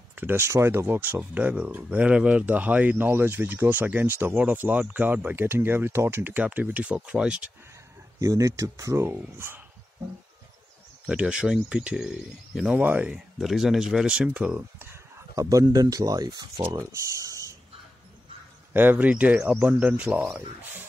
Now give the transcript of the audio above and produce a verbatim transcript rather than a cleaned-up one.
To destroy the works of devil. Wherever the high knowledge which goes against the word of Lord God by getting every thought into captivity for Christ, you need to prove that you are showing pity. You know why? The reason is very simple. Abundant life for us. Every day abundant life.